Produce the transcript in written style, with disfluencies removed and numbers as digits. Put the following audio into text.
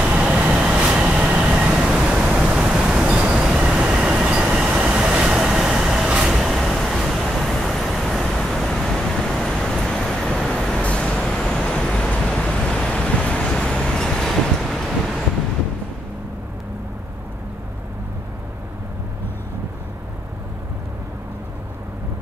(no speech)